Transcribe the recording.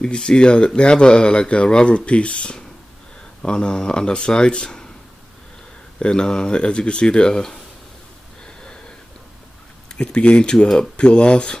You can see they have a rubber piece on the sides, and as you can see, it's beginning to peel off.